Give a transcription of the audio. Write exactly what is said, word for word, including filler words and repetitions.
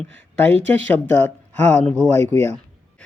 ताईच्या शब्दात हा अनुभव ऐकूया.